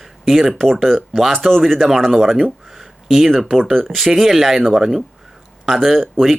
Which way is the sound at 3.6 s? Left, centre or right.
Centre.